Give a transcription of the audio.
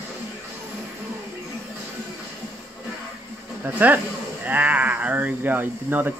That's it? Yeah, there you go. You know the